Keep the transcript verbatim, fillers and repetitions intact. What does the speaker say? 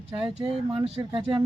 চাইছে মানুষের কাছে আমি।